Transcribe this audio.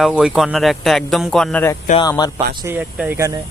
ওই কর্নারে একটা, একদম কর্নারে একটা, আমার পাশেই একটা এখানে।